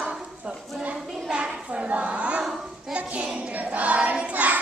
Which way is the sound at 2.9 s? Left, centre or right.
Right.